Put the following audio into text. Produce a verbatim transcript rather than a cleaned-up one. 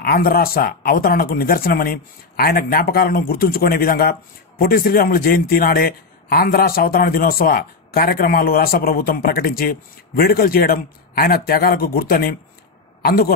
ఆంధ్ర రాష్ట్ర అవతరణకు నిదర్శనమని, ఆయన జ్ఞాపకాలను గుర్తుంచుకునే విధంగా పొట్టి శ్రీరాములు జయంతి నాడే ఆంధ్ర రాష్ట్ర అవతరణ దినోత్సవ కార్యక్రమాలు రాష్ట్ర ప్రభుత్వం ప్రకటించి వేడుకలు చేయడం ఆయన త్యాగాలకు గుర్తని, అందుకు.